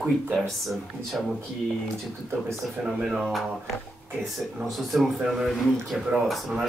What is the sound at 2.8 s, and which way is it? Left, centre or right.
Mantra, centre.